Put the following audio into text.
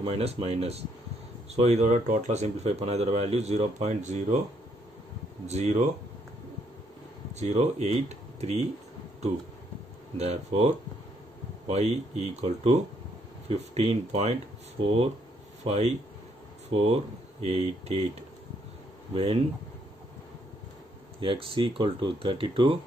Minus minus. So இதோட டோட்டலாக simplify பண்ணால் இதோட value 0.000832. Therefore y equal to 15.45488 when x equal to 32.